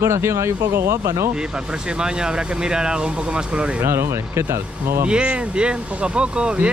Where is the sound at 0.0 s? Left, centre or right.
Right.